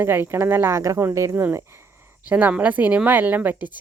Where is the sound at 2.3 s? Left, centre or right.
Right.